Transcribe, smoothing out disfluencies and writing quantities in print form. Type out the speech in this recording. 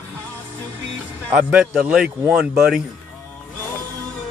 I bet the lake won, buddy.